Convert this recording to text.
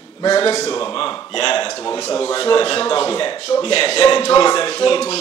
Man, listen. To her mom. Yeah, that's the one we sold right there. We had that in 2017,